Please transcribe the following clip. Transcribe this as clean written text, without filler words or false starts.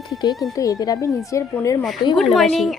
ঠিকই, কিন্তু এদের আমি নিজের বোনের মতোই ভালোবাসি।